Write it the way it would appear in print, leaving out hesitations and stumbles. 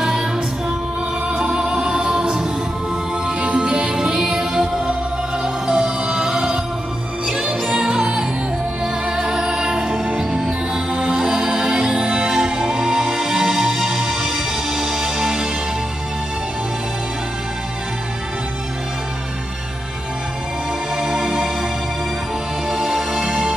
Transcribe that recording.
I am strong. You gave me love. You gave all you had, and now I am.